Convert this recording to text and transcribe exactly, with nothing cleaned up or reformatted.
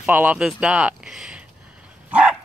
Fall off this dock.